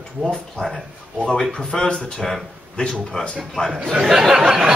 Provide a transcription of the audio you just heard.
Dwarf planet, although it prefers the term little person planet.